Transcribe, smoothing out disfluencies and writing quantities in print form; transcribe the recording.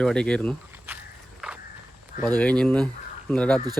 പരിപാടിയൊക്കെ ആയിരുന്നു. അപ്പോൾ അത് കഴിഞ്ഞ് ഇന്നലെ രാത്രി.